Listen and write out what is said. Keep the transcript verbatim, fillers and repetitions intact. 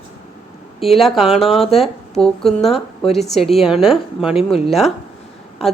ഇല കാണാതെ പൂക്കുന്ന ഒരു ചെടിയാണ് മണിമുല്ല.